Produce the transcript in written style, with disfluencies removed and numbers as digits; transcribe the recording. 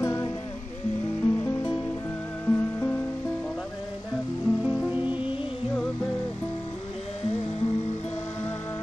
ළඟ ඇලුනා. පවනක් වී ඔබ දුර වුණා.